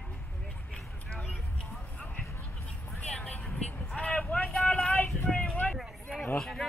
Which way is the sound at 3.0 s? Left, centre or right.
Centre.